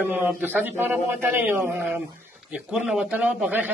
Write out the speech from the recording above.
د سړي لپاره به وتلی، کور نه وتلی په غیږ.